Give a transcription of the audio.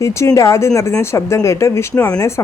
കിച്ചുവിന്റെ ആദ്യം നിറഞ്ഞ ശബ്ദം കേട്ട് വിഷ്ണു അവനെ.